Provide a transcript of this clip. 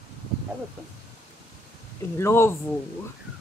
Ndlovu.